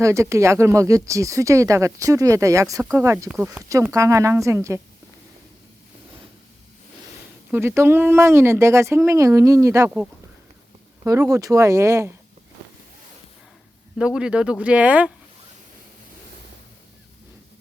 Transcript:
어저께 약을 먹였지. 수저에다가 추루에다 약 섞어가지고 좀 강한 항생제. 우리 똥망이는 내가 생명의 은인이라고 그러고 좋아해. 너구리 너도 그래?